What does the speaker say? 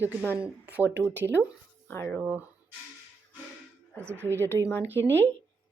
কিমান ফটো উঠিলোঁ আৰু আজি ভিডিঅ'টো ইমানখিনি।